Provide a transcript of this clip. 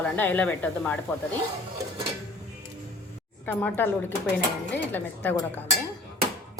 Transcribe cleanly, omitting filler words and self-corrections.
ఐలో పెట్టద్దు, మాడిపోతుంది. టమాటాలు ఉడికిపోయినాయండి, ఇట్లా మెత్తగా ఉడకాలి.